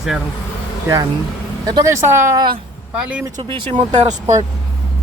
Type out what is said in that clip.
Sir. Yan. Ito guys, sa Pali Mitsubishi Montero Sport.